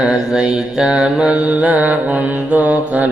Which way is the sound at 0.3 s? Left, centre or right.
Centre.